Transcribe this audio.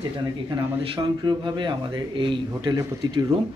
যেটা নাকি এখানে আমাদের স্বয়ংক্রিয়ভাবে আমাদের এই হোটেলের প্রতিটি রুম।